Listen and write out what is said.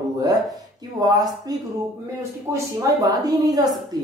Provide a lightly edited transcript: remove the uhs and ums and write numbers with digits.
है कि वास्तविक रूप में उसकी कोई सीमाएं बांधी ही नहीं जा सकती।